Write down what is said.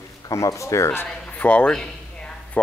Come upstairs. Forward.